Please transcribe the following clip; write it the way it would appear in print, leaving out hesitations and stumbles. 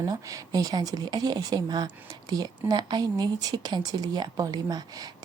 နော်နေခန့်ချီလီအဲ့ဒီအရှိန်မှာဒီအဲ့နေချစ်ခံချီလီရဲ့အပေါ်လေးမှာ။